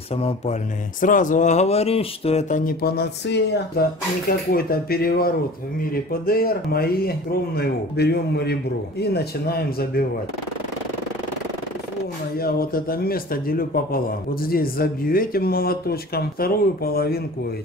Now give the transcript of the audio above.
Самопальные. Сразу оговорюсь, что это не панацея, это не какой-то переворот в мире ПДР. Мои скромные опыт. Берем мы ребро и начинаем забивать. Условно я вот это место делю пополам. Вот здесь забью этим молоточком, вторую половинку этим.